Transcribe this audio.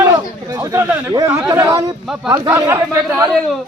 అవసరం లేదు. ఏ ముచ్చట కానీ రాలేదు.